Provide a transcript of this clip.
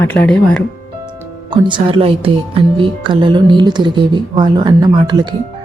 మాట్లాడేవారు. కొన్నిసార్లు అయితే అన్వి కళ్ళలో నీళ్లు తిరిగేవి వాళ్ళు అన్న మాటలకి.